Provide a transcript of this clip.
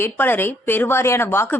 வேட்பாளரை பெருவாரியான வாக்கு.